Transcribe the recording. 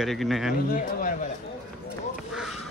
कि नया नहीं है।